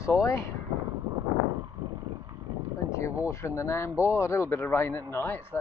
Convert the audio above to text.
Soy. Plenty of water in the Nambour, a little bit of rain at night, so